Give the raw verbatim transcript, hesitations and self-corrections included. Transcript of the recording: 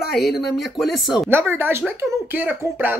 ele na minha coleção. Na verdade, não é que eu não queira comprar,